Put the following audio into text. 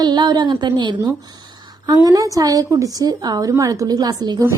എല്ലാവരും അങ്ങനെ തന്നെയായിരുന്നു. അങ്ങനെ ചായ കുടിച്ച് ആ ഒരു മഴത്തുള്ളി ക്ലാസ്സിലേക്ക്.